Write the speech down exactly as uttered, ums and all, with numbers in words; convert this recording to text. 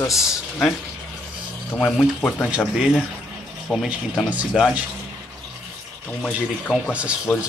Né? Então é muito importante a abelha, principalmente quem está na cidade. Então o manjericão com essas flores.